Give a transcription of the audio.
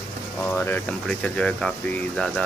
और टेम्परेचर जो है काफ़ी ज़्यादा।